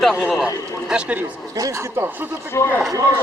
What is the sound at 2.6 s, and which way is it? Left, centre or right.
Speech, left.